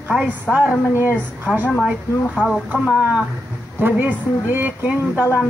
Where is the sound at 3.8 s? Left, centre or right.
Right.